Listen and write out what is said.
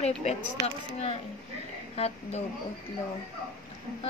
Pet snacks nga eh. Hotdog, otlo.